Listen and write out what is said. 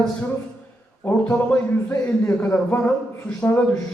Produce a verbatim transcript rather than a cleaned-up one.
Kıyaslıyoruz. Ortalama yüzde elliye kadar varan suçlarda düşüş.